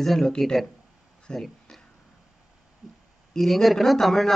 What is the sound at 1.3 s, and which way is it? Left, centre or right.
Speech, centre.